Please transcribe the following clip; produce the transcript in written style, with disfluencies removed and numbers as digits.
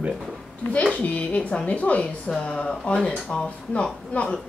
Today she ate something, so it's on and off. Not.